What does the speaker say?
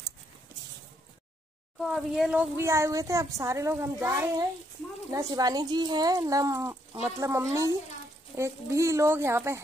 तो अब ये लोग भी आए हुए थे, अब सारे लोग हम जा रहे हैं। ना शिवानी जी हैं ना मतलब मम्मी, एक भी लोग यहाँ पे।